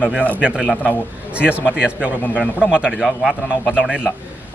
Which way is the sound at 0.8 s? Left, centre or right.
Centre.